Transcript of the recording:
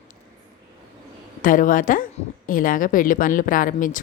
తరువాత ఇలాగ పెళ్లి పనులు ప్రారంభించు.